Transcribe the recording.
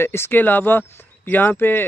इसके अलावा यहाँ पे।